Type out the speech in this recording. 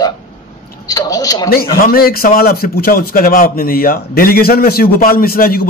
इसका बहुत समर्थन। नहीं, हमने एक सवाल आपसे पूछा, उसका जवाब आपने नहीं दिया। डेलीगेशन में शिवगोपाल मिश्रा जी को।